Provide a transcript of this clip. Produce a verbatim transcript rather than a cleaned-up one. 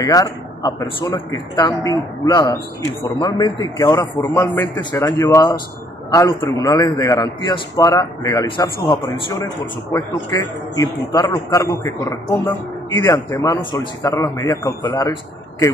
A personas que están vinculadas informalmente y que ahora formalmente serán llevadas a los tribunales de garantías para legalizar sus aprehensiones, por supuesto que imputar los cargos que correspondan y de antemano solicitar las medidas cautelares que